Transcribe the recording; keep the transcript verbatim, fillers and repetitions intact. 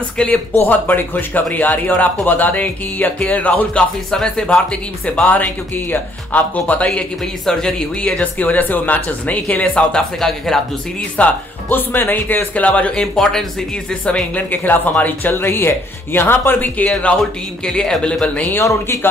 के लिए बहुत बड़ी खुशखबरी आ रही है और आपको बता दें कि के एल राहुल काफी समय से भारतीय टीम से बाहर हैं, क्योंकि आपको पता ही है कि भाई सर्जरी हुई है जिसकी वजह से वो मैचेस नहीं खेले। साउथ अफ्रीका के खिलाफ जो सीरीज था उसमें नहीं थे। इसके अलावा जो इंपॉर्टेंट सीरीज इस समय इंग्लैंड के खिलाफ हमारी चल रही है, यहां पर भी के एल राहुल टीम के लिए अवेलेबल नहीं है और उनकी।